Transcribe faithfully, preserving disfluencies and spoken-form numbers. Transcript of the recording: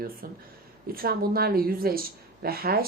Lütfen bunlarla yüzleş ve her